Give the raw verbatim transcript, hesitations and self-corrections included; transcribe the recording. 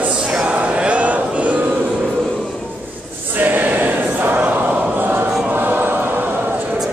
Sky of blue stands our alma mater.